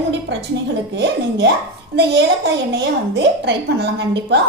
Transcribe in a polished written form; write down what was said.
முடி பிரச்சனைகளுக்கு நீங்கள் இந்த ஏலக்காய் எண்ணெயை வந்து ட்ரை பண்ணலாம். கண்டிப்பாக.